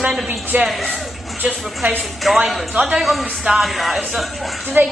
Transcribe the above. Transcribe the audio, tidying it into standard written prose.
Meant to be gems just replaced with diamonds. I don't understand that. Do they